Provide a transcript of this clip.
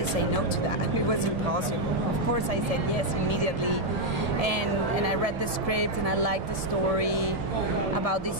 Say no to that. It was impossible. Of course, I said yes immediately, and I read the script and I liked the story about this.